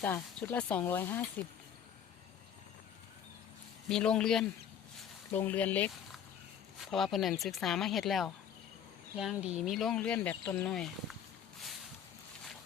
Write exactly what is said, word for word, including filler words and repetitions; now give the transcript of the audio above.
จ้ะชุดละสองร้อยห้าสิบ มีโรงเรือน โรงเรือนเล็ก เพราะว่าเพิ่นนั่นศึกษามาเฮ็ดแล้ว อย่างดีมีโรงเรือนแบบต้นน้อย